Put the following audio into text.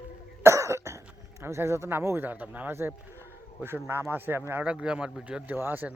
আমি সাইজ নামও হইতে পারতাম না, আমার কাছে ওইসব নাম আছে, আমি আরোটা আমার ভিডিও দেওয়া আছে।